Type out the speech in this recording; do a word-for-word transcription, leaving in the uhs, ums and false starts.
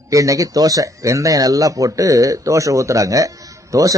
இன்னைக்கு தோசை வெந்தயம் நல்லா போட்டு தோசை ஊத்துறாங்க. தோசை.